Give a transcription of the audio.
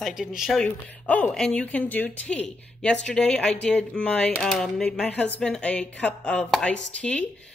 I didn't show you. Oh, and you can do tea. Yesterday I did made my husband a cup of iced tea.